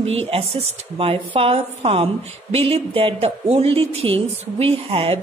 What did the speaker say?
Be assessed my firm belief that the only things we have.